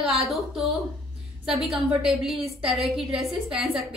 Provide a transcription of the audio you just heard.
लगा दो तो सभी कंफर्टेबली इस तरह की ड्रेसेस पहन सकते।